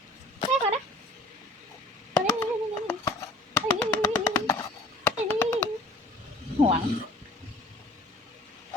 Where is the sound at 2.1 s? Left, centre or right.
Centre.